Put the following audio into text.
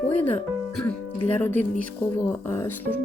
Воїна для родин військовослужбовців.